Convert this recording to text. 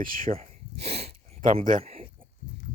Що там, де.